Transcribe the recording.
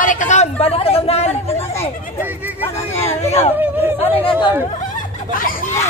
Balik ka doon! Balik ka doon! Balik ka doon!